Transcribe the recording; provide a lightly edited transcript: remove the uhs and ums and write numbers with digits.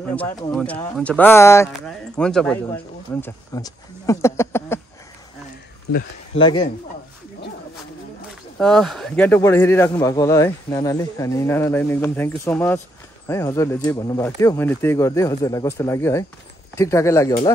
हुन्छ हुन्छ, बाई। हुन्छ बोजू, हुन्छ हुन्छ। ल लाग्यो। गान्तोकबाट हेरिराख्नु भएको होला है नानाले। अनि नानालाई पनि एकदम thank you so much है। हजुरले जे भन्नुभएको थियो मैले त्यही गर्दै। हजुरहरूलाई कस्तो लाग्यो है? ठिकठाकै लाग्यो होला।